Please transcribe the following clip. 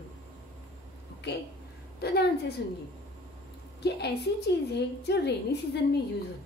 Okay, तो ध्यान से सुनिए। ये ऐसी चीज़ है जो रेनी सीजन में यूज होती।